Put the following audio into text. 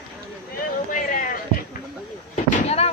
இங்கதான்.